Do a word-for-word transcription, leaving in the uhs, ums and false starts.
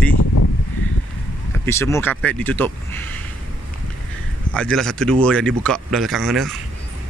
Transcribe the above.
Tapi semua karpet ditutup. Adalah satu dua yang dibuka belakang sana.